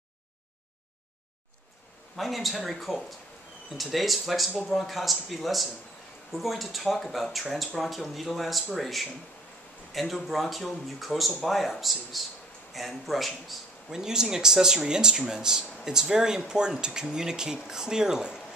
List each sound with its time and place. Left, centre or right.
2.1 s speech: centre
13.8 s speech: centre